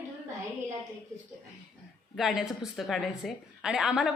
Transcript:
तुम्ही बाहेर गेला तरी पुस्तक. गाण्याचं पुस्तक आणायचं आहे आणि आम्हाला.